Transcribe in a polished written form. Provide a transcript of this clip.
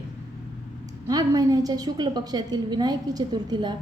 माघ महिन्याच्या शुक्ल पक्षातील विनायकी चतुर्थीला.